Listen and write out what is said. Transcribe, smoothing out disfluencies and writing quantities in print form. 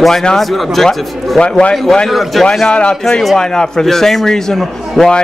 Why not? What's your objective? Why not? I'll tell you why not. For the same reason why.